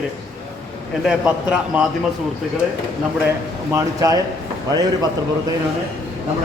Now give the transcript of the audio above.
എന്റെ പത്ര മാധ്യമ സുഹൃത്തുക്കൾ, നമ്മുടെ മാണിച്ചായൻ പഴയൊരു പത്രപ്രവർത്തകനാണ്. നമ്മുടെ.